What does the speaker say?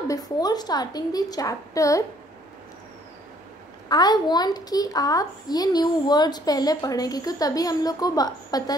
Before starting the chapter I want कि आप ये न्यू वर्ड्स पहले पढ़ें, क्योंकि तभी हम लोग को पता।